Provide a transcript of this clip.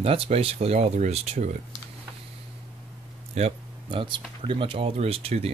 That's basically all there is to it. Yep, that's pretty much all there is to the